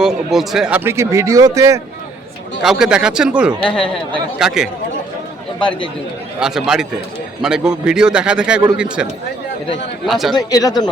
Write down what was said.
বলছে, আপনি কি ভিডিওতে কাউকে দেখাচ্ছেন গরু? হ্যাঁ, দেখা। কাকে? বাড়িতে একজন। আচ্ছা, বাড়িতে। মানে ভিডিও দেখা দেখায় গরু কিনছেন? এটাই না, আচ্ছা। শুধু এটার জন্য।